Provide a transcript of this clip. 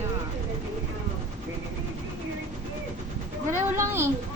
Pareho lang eh.